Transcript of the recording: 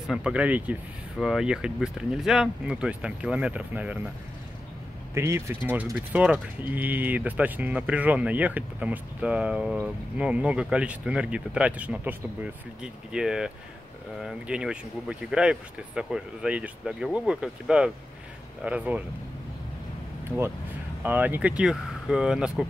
По гравийке ехать быстро нельзя, ну то есть там километров, наверное, 30, может быть 40, и достаточно напряженно ехать, потому что, ну, много количества энергии ты тратишь на то, чтобы следить, где не очень глубокий гравий, потому что если заедешь туда, где глубоко, тебя разложит. Вот. А никаких, насколько